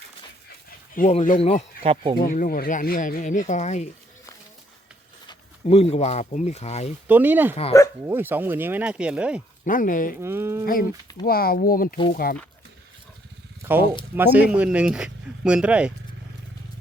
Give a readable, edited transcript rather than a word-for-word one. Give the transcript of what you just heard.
วัวมันลงเนาะ ครับผม วัวมันลงระยะนี้ไอ้นี่ก็ให้10,000กว่าผมไม่ขาย ตัวนี้นะครับ โอ้ย20,000ยังไม่น่าเกลียดเลย นั่นเลย อืม ให้ว่าวัวมันถูกครับ เขามาซื้อ10,000หมื่นเท่าไหร่